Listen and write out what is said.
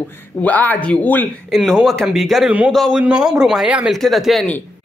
وقعد يقول ان هو كان بيجاري الموضة وان عمره ما هيعمل كده تاني.